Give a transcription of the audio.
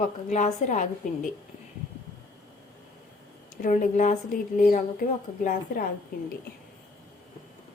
ఒక గ్లాసు రాగిపిండి, 2 గ్లాసులు ఇడ్లీ రవ్వకి 1 గ్లాసు రాగిపిండి.